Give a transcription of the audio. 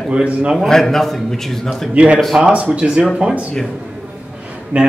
Where does another one? I had nothing, which is nothing. You had a pass, which is 0 points? Yeah. Now,